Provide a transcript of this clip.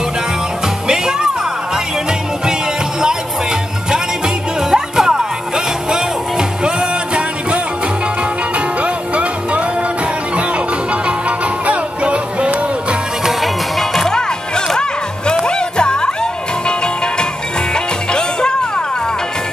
Down. Maybe someday your name will be in lights saying, Johnny be good. Go, go, go, Johnny, go. Go, go, go, Johnny, go. Go, go, go, Johnny, go. Left, left, hands up. Guitar.